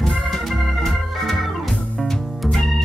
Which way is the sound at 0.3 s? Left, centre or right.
Centre.